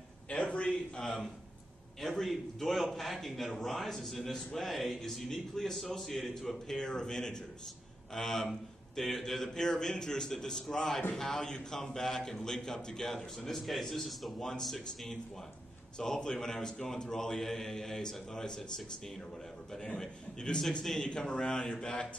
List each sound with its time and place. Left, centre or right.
0.3 s a sound: left
1.0 s a man's voice: centre
6.8 s a man's voice: centre